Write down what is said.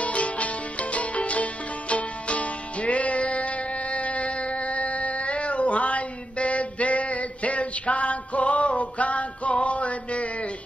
وهاي بديت كاكو كاكو.